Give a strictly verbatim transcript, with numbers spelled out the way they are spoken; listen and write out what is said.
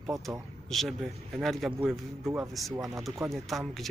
Po to, żeby energia były, była wysyłana dokładnie tam, gdzie